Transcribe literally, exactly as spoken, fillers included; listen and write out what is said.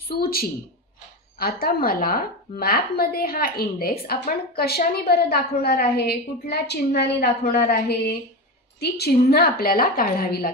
सूची. आता मला मॅपमध्ये हा इंडेक्स आपण कशाने बरं दाखवणार आहे, कुठल्या चिन्हाने दाखवणार आहे, ती चिन्ह आपल्याला काढावी लागतील.